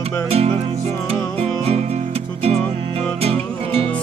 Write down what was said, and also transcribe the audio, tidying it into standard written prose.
Benden uzak tutanlara.